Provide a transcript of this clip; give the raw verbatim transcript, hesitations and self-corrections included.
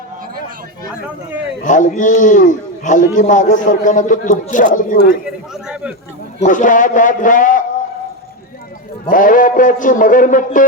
हलगी हलगी मागे सरकारनं तर तुमची हलगी होईल. कुस्त्या हात घ्या. बाबाची मगरमट्टे.